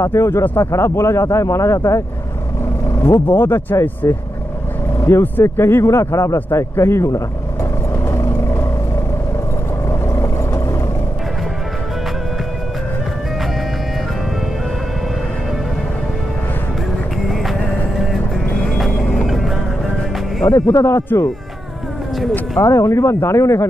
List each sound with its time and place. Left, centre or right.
0.0 s speech: left
3.0 s speech: left
4.0 s speech: left
5.1 s speech: left
8.1 s vehicle: left
9.8 s vehicle: left
17.3 s vehicle: centre
19.2 s music: centre
20.4 s speech: left
22.6 s speech: left